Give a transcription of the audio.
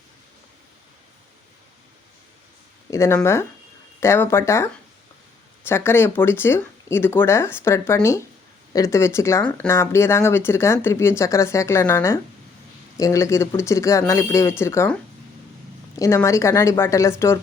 இதை நம்ம தேவைப்பட்டால் சர்க்கரையை பொடிச்சு இது கூட ஸ்ப்ரெட் பண்ணி எடுத்து வச்சுக்கலாம். நான் அப்படியே தாங்க வச்சுருக்கேன். திருப்பியும் சர்க்கரை சேர்க்கல நான். எங்களுக்கு இது பிடிச்சிருக்கு, அதனால் இப்படியே வச்சுருக்கோம். இந்த மாதிரி கண்ணாடி பாட்டிலில் ஸ்டோர்.